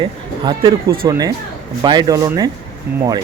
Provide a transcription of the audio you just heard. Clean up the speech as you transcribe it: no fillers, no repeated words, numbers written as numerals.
হাতের কুচনে বাই ডলনে মরে।